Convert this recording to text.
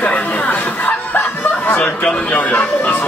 So gun and yo-yo. That's